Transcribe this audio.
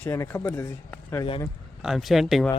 છે એને ખબર જ હતી નળિયાનું. આમ સેન્ટિંગ વાળા.